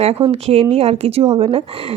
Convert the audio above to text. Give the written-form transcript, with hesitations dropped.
এখন খেয়ে নিই, আর কিছু হবে না।